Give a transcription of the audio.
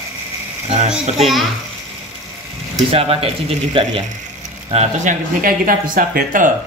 Nah, seperti ini. Bisa pakai cincin juga dia. Nah, terus yang ketiga kita bisa battle.